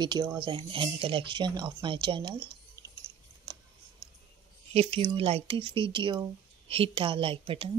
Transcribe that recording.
Videos and any collection of my channel. If you like this video, hit the like button.